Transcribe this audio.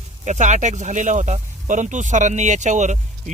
याचा अटॅक झालेला होता, परंतु सरांनी याच्यावर.